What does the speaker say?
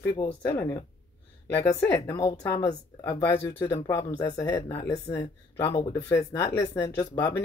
People was telling you. Like I said, them old timers advise you to them problems that's ahead, not listening. Drama with the feds, not listening, just bobbing.